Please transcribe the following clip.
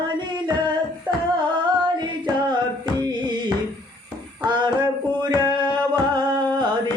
അനിലത്താലി ചാർത്തി അറപുരവാദി.